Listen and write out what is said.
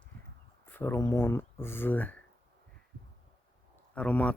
Феромон з ароматом.